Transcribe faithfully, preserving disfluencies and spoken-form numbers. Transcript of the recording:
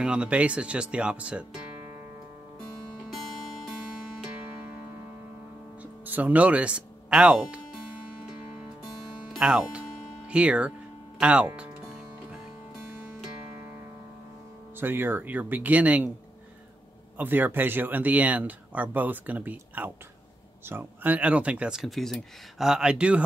On the bass, it's just the opposite. So notice out, out, here, out. So your, your beginning of the arpeggio and the end are both gonna be out. So I, I don't think that's confusing. Uh, I do